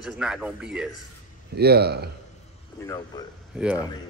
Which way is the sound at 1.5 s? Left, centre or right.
Right.